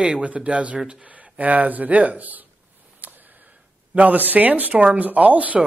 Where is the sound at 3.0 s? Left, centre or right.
Right.